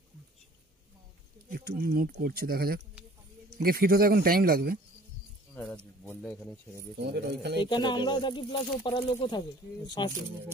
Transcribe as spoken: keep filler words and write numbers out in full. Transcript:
একটু মুভ করছে, দেখা যাক। একে ফিট হতে এখন টাইম লাগবে। বললে এখানে ছেড়ে দিয়ে এখানে আমরা থাকি, প্লাস ও পাড়ার লোকও থাকে পাশে।